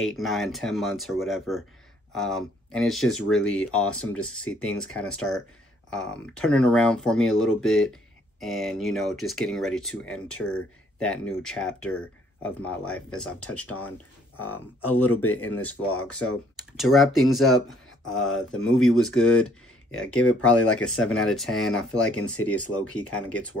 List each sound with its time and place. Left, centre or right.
0.2 s speech: centre
5.9 s speech: centre
14.8 s speech: centre
18.5 s speech: left
18.9 s speech: centre